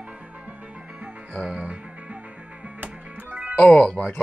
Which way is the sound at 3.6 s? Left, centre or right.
Left.